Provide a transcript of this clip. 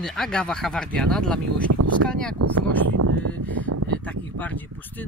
Agawa hawardiana dla miłośników skalniaków, roślin takich bardziej pustynnych.